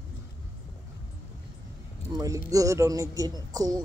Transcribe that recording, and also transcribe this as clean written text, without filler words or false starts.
I'm really good on it getting cool.